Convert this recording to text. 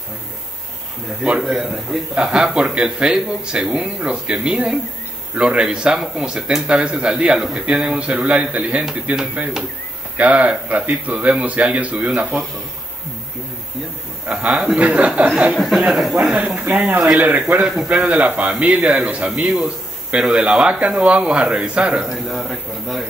Porque el Facebook, según los que miden, lo revisamos como 70 veces al día, los que tienen un celular inteligente y tienen Facebook. Cada ratito vemos si alguien subió una foto. Ajá. Y le recuerda el cumpleaños. Y le recuerda el cumpleaños de la familia, de los amigos, pero de la vaca no vamos a revisar. Ahí le va a recordar.